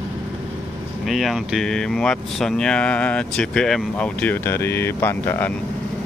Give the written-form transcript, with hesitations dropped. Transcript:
Ini yang dimuat soundnya JBM Audio dari Pandaan.